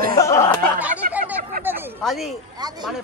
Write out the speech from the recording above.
అది. మన.